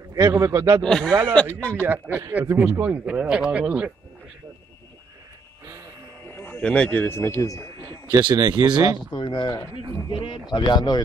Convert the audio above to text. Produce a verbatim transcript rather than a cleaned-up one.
Έρχομαι κοντά του, σου βγάλω, γίδια. Εσύ φουσκώνεις ρε, Και ναι κύριε, συνεχίζει. Και συνεχίζει. Το πράσος του είναι αδιανόητο.